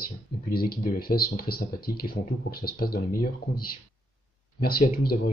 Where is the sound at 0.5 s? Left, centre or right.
Left.